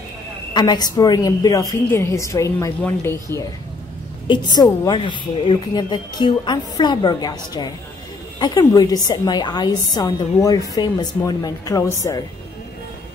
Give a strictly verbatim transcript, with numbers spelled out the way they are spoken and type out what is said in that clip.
I'm exploring a bit of Indian history in my one day here. It's so wonderful looking at the queue. I'm flabbergasted. I can't wait to set my eyes on the world famous monument closer.